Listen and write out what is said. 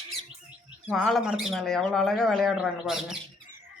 வாழை மரத்து மேலே எவ்வளோ அழகாக விளையாடுறாங்க பாருங்கள்.